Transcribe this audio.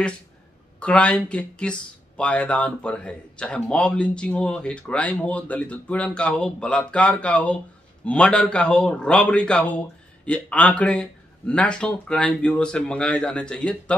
Crime के किस पायदान पर है, चाहे मॉब लिंचिंग हो, हेट क्राइम हो, दलित उत्पीड़न का हो, बलात्कार का हो, मर्डर का हो, रॉबरी का हो। ये आंकड़े national crime bureau से मंगाए जाने चाहिए।